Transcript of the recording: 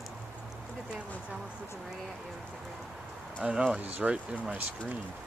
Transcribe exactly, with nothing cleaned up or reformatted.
Look at that one. It's almost looking right at you with the red. I know, he's right in my screen.